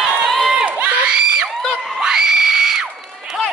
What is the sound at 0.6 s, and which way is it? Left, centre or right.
Crowd, right.